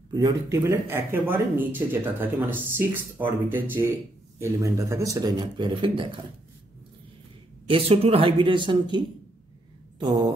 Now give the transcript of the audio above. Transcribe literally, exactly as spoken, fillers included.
Periodic টেবিলের একেবারে নিচে যেটা থাকে, মানে সিক্সথ অরবিটে যে এলিমেন্টটা থাকে, সেটা inert pair effect দেখায়। এসও টুর হাইব্রিডাইজেশন কি? তো।